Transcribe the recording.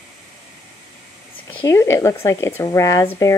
It's cute. It looks like it's raspberry.